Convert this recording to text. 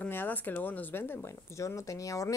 Horneadas que luego nos venden. Bueno, pues yo no tenía horneadas.